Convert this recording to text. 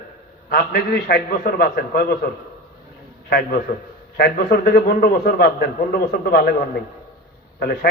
আপনি যদি 60 বছর বাঁচেন, কয় বছর? 60 বছর। 60 বছর থেকে 15 বছর বাদ দেন, 15 বছর তো বালেগ হন নেই, তাহলে।